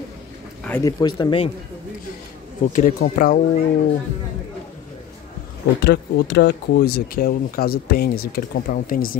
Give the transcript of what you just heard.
Aí depois também vou querer comprar outra coisa, que é no caso o tênis. Eu quero comprar um tênis.